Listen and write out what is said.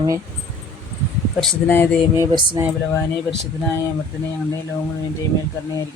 പരിശുദ്ധനായ ദൈവമേ, പരിശുദ്ധനായ ബലവാനെ, പരിശുദ്ധനായ അമർത്യനേ, ഞങ്ങളുടെ ലോകം മുഴുവന്റെ മേൽ കരുണയായിരിക്കണമേ.